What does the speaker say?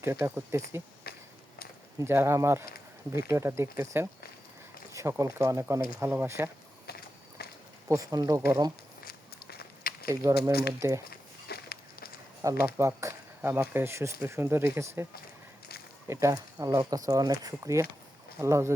ভিডিওটা করতেছি। যারা আমার ভিডিওটা দেখতেছেন সকলকে অনেক অনেক ভালোবাসা। প্রচণ্ড গরম, এই গরমের মধ্যে আল্লাহ পাক আমাকে সুস্থ সুন্দর রেখেছে, এটা আল্লাহর কাছে অনেক শুক্রিয়া। আল্লাহ।